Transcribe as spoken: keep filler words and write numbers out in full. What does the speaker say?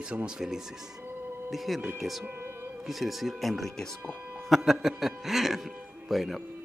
Y somos felices. Dije enriquezo, quise decir enriquezco. Bueno.